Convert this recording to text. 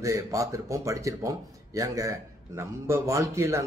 பார்த்துருப்போம், படிச்சிருப்போம். ஏங்க நம்ம வாழ்க்கையில